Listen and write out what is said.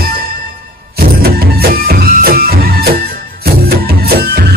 (no speech)